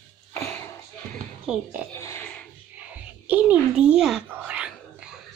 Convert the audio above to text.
Ini dia korang.